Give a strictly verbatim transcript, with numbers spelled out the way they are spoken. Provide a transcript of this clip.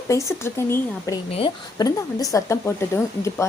பேசிட்டு இருக்க நீ அப்படின்னு பிருந்தா வந்து சத்தம் போட்டதும், இங்கே.